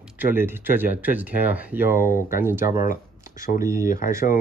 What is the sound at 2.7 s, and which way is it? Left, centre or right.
Shuffling cards, left.